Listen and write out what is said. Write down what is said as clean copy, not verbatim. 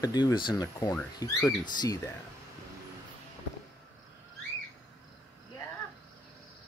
Badoo is in the corner. He couldn't see that. Yeah.